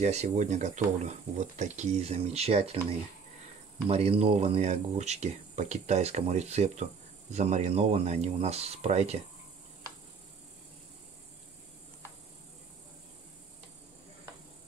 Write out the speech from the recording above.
Я сегодня готовлю вот такие замечательные маринованные огурчики по китайскому рецепту. Замаринованы они у нас в спрайте.